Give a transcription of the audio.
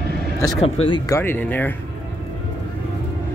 That's completely gutted in there.